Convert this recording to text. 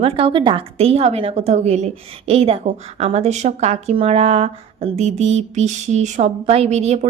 এবার কাউকে ডাকতেই হবে না কোথাও গেলে। এই দেখো আমাদের সব কাকিমারা, দিদি, পিসি সবাই বেরিয়ে পড়ে।